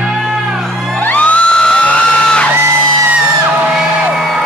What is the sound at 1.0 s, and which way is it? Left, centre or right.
Music, left.